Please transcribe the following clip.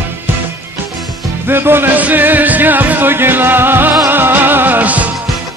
Δεν πόνεσες, γι' αυτό γελάς.